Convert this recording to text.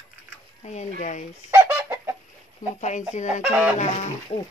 Ayan guys. Kumakain sila ng kanilang, oh.